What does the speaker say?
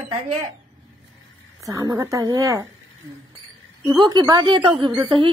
107꯫ 107꯫ ꯏꯕꯣꯛꯀꯤ ꯕꯥꯔꯗꯦ ꯇꯧꯈꯤꯕꯗꯣ ꯆꯍꯤ